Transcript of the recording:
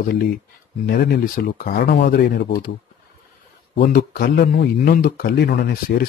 ನೆಲೆ ನಿಲ್ಲಿಸಲು ಕಾರಣವಾದರೂ ಏನಿರಬಹುದು? ಒಂದು ಕಲ್ಲನ್ನು ಇನ್ನೊಂದು ಕಲ್ಲಿನೊಡನೆ ಸೇರಿಸಿ.